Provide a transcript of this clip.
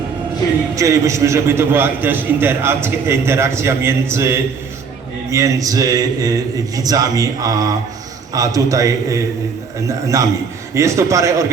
Chcielibyśmy, żeby to była też interakcja między widzami a tutaj nami. Jest to parę.